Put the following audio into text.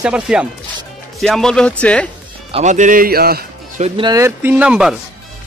আবার সিয়াম, সিয়াম বলবে হচ্ছে আমাদের এই শহীদ মিনারের 3 নাম্বার।